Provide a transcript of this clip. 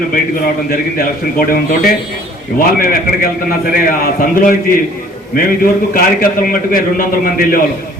బయటకు రావడం జరిగింది ఎలక్షన్ కోడ్ తోటి. ఇవాళ మేము ఎక్కడికి వెళ్తున్నా సరే ఆ సందులోంచి మేము ఇదివరకు కార్యకర్తల మట్టుకు 200 మంది వెళ్ళేవాళ్ళం.